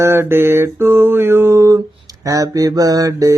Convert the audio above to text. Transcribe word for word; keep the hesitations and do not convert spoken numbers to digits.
Birthday to you, happy birthday.